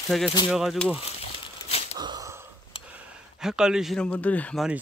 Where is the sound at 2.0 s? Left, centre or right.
Centre.